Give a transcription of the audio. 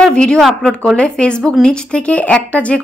video upload করলে Facebook নিচ থেকে একটা যে